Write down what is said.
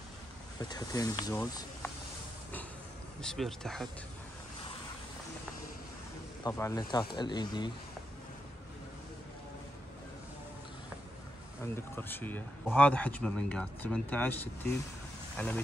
فتحتين اكزوز، spare تحت، طبعا ليتات LED، عندك قرشية. وهذا حجم الرنجات 18 60 على.